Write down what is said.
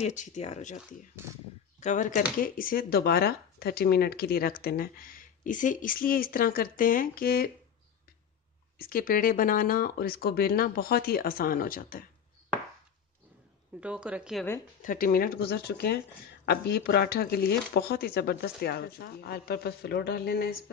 अच्छी तैयार हो जाती है। कवर करके इसे दोबारा 30 मिनट के लिए रख देना है। इसे इसलिए इस तरह करते हैं कि इसके पेड़े बनाना और इसको बेलना बहुत ही आसान हो जाता है। डो को रखे हुए 30 मिनट गुजर चुके हैं। अब ये पराठा के लिए बहुत ही ज़बरदस्त तैयार हो चुकी है। All purpose floor डाल लेना है इस पर।